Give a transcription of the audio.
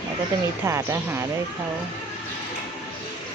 แล้วก็จะมีถาดอาหารให้เขา